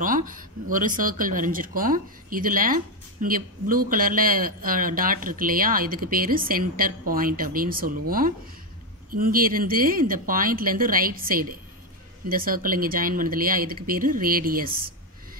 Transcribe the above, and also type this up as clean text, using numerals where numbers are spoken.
ஒரு சர்க்கிள் வரைஞ்சிருக்கோம். இதில் இங்கே ப்ளூ கலரில் டாட் இருக்கு இல்லையா, இதுக்கு பேர் சென்டர் பாயிண்ட் அப்படின்னு சொல்லுவோம். இங்கேருந்து இந்த பாயிண்ட்லேருந்து ரைட் சைடு இந்த சர்க்கிள் இங்கே ஜாயின் பண்ணுது இல்லையா, இதுக்கு பேர் ரேடியஸ்.